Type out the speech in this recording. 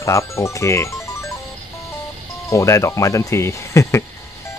ครับ โอเค โอ้ได้ดอกไม้ทันที